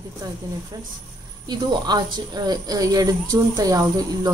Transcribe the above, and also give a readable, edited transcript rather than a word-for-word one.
ತೆಗಿತಾ ಇದ್ದೀನಿ ಫ್ರೆಂಡ್ಸ್. ಇದು ಆಚೆ ಎಡ್ಜು ಅಂತ ಯಾವುದು.